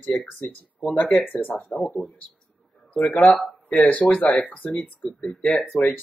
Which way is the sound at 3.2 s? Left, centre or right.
Centre.